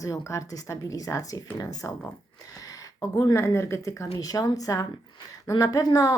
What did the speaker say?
Karty stabilizację finansową. Ogólna energetyka miesiąca. No na pewno.